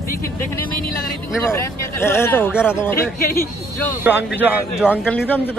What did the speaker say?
दिखने में ही नहीं लग रही थी मुझे फ्रेश कैसे। तो हो गया रहा था वहाँ पे। जो अंकल नहीं थे हमसे।